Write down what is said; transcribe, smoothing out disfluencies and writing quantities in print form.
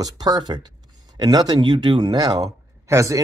Was perfect, and nothing you do now has